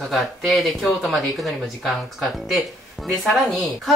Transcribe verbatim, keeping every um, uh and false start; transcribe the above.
かかって、で、京都まで行くのにも時間かかって、で、さらに、カ